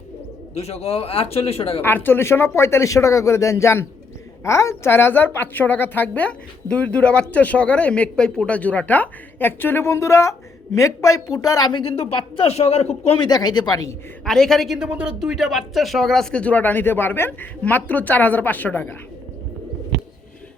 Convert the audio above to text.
200 কম, 4800 টাকা ভাই। 4800 না, 4500 টাকা করে দেন যান। হ্যাঁ, 4500 টাকা থাকবে দুই দুটা বাচ্চা সহকারে মেকপাই পোটা জোড়াটা। অ্যাকচুয়ালি বন্ধুরা, মেকপাই পুটার আমি কিন্তু বাচ্চা সহকারে খুব কমই দেখাইতে পারি। আর এখানে কিন্তু বন্ধুরা দুইটা বাচ্চা সহকারে আজকে জোড়াটা নিতে পারবেন মাত্র 4500 টাকা।